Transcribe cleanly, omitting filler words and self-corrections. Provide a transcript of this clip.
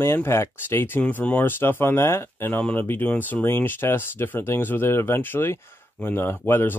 Manpack. Stay tuned for more stuff on that, and I'm going to be doing some range tests, different things with it eventually when the weather's